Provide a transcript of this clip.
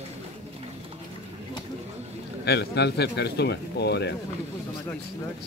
Έλα, συνάδελφε, ευχαριστούμε. Ωραία.